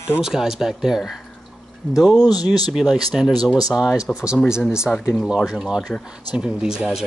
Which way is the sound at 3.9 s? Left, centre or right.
Centre.